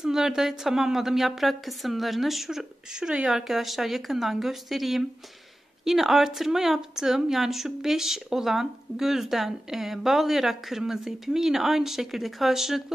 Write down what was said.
Kısımları da tamamladım. Yaprak kısımlarını şurayı arkadaşlar yakından göstereyim. Yine artırma yaptığım, yani şu 5 olan gözden bağlayarak kırmızı ipimi yine aynı şekilde karşılıklı.